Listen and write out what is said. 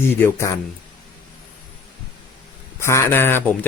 ที่เดียวกัน พระนะฮะผมจะ